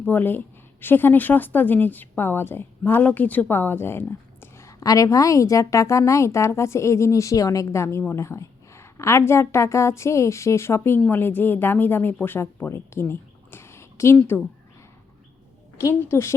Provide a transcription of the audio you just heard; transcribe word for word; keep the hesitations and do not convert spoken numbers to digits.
বলে সেখানে সস্তা জিনিস পাওয়া যায়, ভালো কিছু পাওয়া যায় না। আরে ভাই, যার টাকা নাই তার কাছে এই জিনিসই অনেক দামি মনে হয়, আর যার টাকা আছে সে শপিং মলে যেয়ে দামি দামি পোশাক পরে কিনে। কিন্তু কিন্তু।